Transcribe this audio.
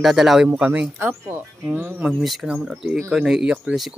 Dadalawin mo kami. Opo. Mag-miss ka naman, Ate Ikay. Naiiyak tuloy si